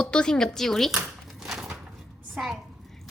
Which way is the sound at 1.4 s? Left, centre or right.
Centre.